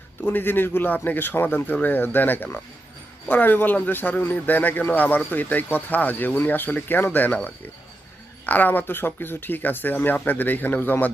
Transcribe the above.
তো উনি জিনিসগুলো আপনাকে সমাধান করে দেয় না কেন? পরে আমি বললাম যে স্যার উনি দেয় না কেন, আমার তো এটাই কথা যে উনি আসলে কেন দেয় না আমাকে, আর আমার তো সব কিছু ঠিক আছে, আমি আপনাদের এইখানেও জমা।